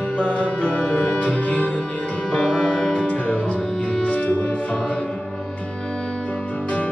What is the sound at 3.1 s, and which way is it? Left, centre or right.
Music, left.